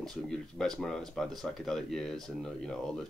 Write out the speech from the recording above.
You're mesmerised by the psychedelic years and you know, all the